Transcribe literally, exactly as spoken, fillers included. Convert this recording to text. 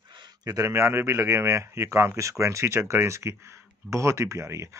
ये दरमियान में भी लगे हुए हैं। ये काम की सिक्वेंसी चेक करें इसकी, बहुत ही प्यारी है।